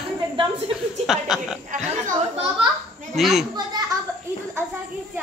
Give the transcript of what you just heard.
एकदम से पीछे हट गए। बाबा जी। आपको पता है अब ईद उल अज़हा की।